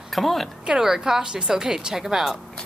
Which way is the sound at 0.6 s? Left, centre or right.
Centre.